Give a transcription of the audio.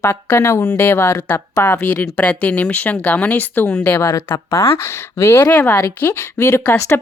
పక్కన ఉండేవారు తప్ప, వీరిని ప్రతి నిమిషం గమనిస్తూ ఉండేవారు తప్ప వేరే వారికి వీరు.